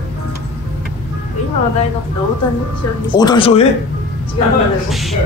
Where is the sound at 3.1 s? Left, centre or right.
Centre.